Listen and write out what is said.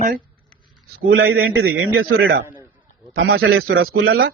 School అయితే ఏంటిది? ఏం చేస్తుర్రు ఈడ? తమాషాలు చేస్తురా స్కూళ్ళల్లో?